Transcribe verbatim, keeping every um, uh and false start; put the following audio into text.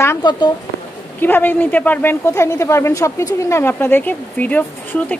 দাম কত, কিভাবে নিতে পারবেন, কোথায় নিতে পারবেন, সবকিছু কিন্তু আমি আপনাদেরকে ভিডিও শুরুতে।